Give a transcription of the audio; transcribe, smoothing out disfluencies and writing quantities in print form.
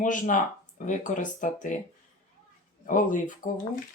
Можна використати оливкову.